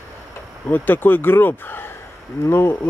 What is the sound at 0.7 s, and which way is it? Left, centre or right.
Speech, left.